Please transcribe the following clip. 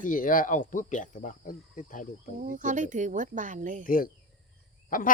ที่ว่าเอาผู้แปลกแต่ว่าเอ้ยถ่ายรูปไป โอ้เขาเลยถือเบิดบ้านเลย ถือทำ